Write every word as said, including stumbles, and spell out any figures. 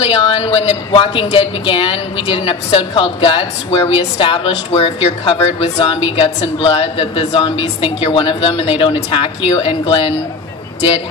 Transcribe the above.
Early on, when The Walking Dead began, we did an episode called Guts, where we established where if you're covered with zombie guts and blood, that the zombies think you're one of them and they don't attack you, and Glenn did.